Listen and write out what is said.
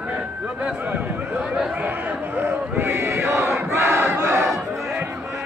The best I can. The best I can. We are Bradwell.